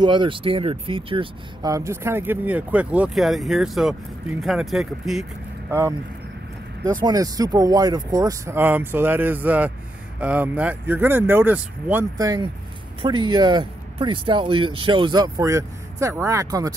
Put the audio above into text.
Other standard features. Just kind of giving you a quick look at it here so you can kind of take a peek. This one is super white, of course, so that is that you're going to notice one thing pretty stoutly that shows up for you. It's that rack on the